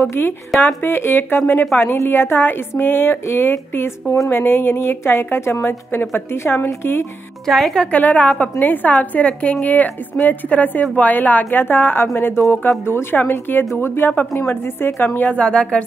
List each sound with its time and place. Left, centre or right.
0.0 s a woman's voice: left
7.4 s speech: centre
7.8 s a woman's voice: left
15.1 s speech: left